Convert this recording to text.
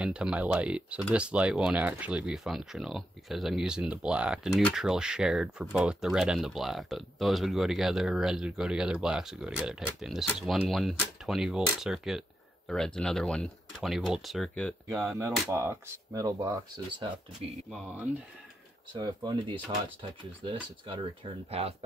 Into my light. So this light won't actually be functional because I'm using the black. The neutral shared for both the red and the black. But those would go together, reds would go together, blacks would go together type thing. This is one 120 volt circuit. The red's another 120 volt circuit. We got a metal box. Metal boxes have to be bond. So if one of these hots touches this, it's got a return path.